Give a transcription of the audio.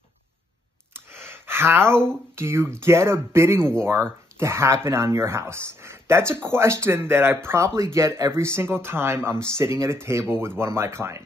How do you get a bidding war to happen on your house? That's a question that I probably get every single time I'm sitting at a table with one of my clients.